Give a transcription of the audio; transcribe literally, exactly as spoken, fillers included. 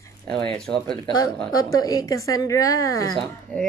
Ah ouais, elle se rappelle de Cassandra. Otto et Cassandra. C'est ça.